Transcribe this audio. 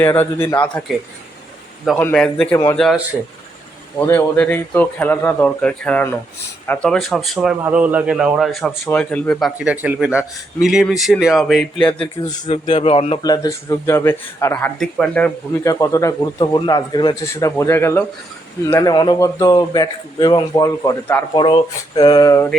প্লেয়াররা যদি না থাকে তখন ম্যাচ দেখে মজা আসে? ওদেরই তো খেলাটা দরকার খেলানো। আর তবে সব সময় ভালোও লাগে না, ওরা সব সময় খেলবে, বাকিরা খেলবে না। মিলিয়ে মিশিয়ে নেওয়া হবে, এই প্লেয়ারদের কিছু সুযোগ দেওয়া হবে, অন্য প্লেয়ারদের সুযোগ দেওয়া হবে। আর হার্দিক পান্ডিয়ার ভূমিকা কতটা গুরুত্বপূর্ণ আজকের ম্যাচে সেটা বোঝা গেল। মানে অনবদ্য ব্যাট এবং বল করে, তারপরও।